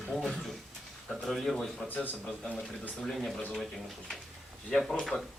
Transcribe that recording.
Полностью контролировать процесс предоставления образовательных услуг. Я просто